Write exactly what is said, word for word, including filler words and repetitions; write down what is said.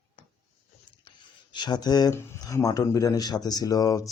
সাথে মাটন বিরিয়ানির সাথে ছিল।